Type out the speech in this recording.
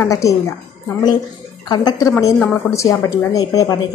Conduct ചെയ്യില്ല. നമ്മൾ conductor പണിയൊന്നും നമ്മളെ കൊണ്ട് ചെയ്യാൻ പറ്റില്ല. ഞാൻ ഇപ്പോഴേ പറഞ്ഞേക്കാം.